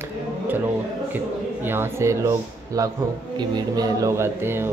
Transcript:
चलो यहाँ से लोग लाखों की भीड़ में लोग आते हैं।